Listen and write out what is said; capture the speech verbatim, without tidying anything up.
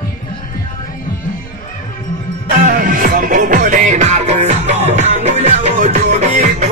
Shambhu Bholenath.